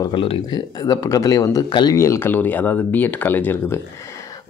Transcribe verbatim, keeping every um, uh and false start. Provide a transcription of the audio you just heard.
ஒரு கல்லூரி இருக்குது. இதை பக்கத்துலேயே வந்து கல்வியியல் கல்லூரி, அதாவது பிஎட் காலேஜ் இருக்குது.